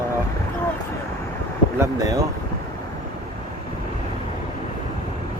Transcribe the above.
놀랍네요.